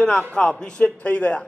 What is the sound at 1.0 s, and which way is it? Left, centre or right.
Speech, left.